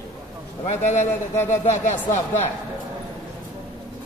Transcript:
Давай, да, Слав, да.